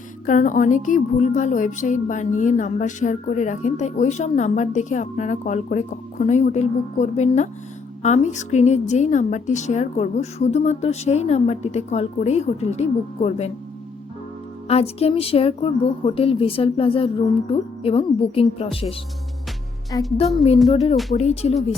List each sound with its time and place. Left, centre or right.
0.3 s a woman's voice: left
14.7 s a woman's voice: left
20.9 s speech: centre
21.2 s a woman's voice: left